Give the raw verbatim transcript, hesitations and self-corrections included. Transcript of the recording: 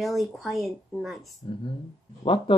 Really quiet and nice. Mm-hmm. What